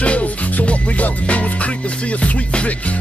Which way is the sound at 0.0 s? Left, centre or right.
Left.